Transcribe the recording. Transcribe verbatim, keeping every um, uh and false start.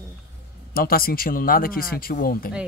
Não tá sentindo nada que sentiu ontem? É.